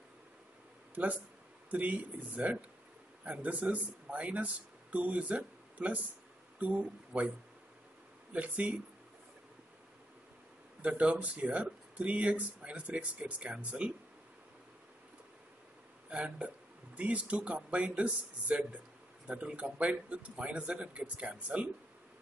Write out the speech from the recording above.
plus 3z, and this is minus 2z plus 2y. Let's see the terms here. 3x minus 3x gets cancelled, and these two combined is z, that will combine with minus z and gets cancelled.